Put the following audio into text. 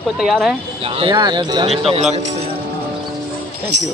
कोई तैयार है? तैयार। Best of luck. Thank you.